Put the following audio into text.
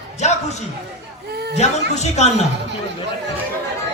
যা খুশি, যেমন খুশি কান্না।